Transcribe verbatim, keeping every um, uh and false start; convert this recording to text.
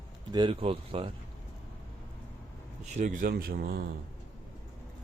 Deri koltuklar. İçi de güzelmiş ama ha.